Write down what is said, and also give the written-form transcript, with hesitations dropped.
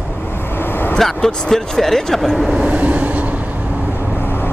Trator de esteira diferente, rapaz.